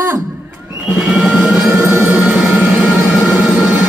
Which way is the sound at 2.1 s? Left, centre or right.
Centre.